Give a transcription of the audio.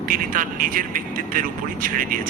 তিনি তার নিজের ব্যক্তিত্বের উপরই ছেড়ে দিয়েছেন।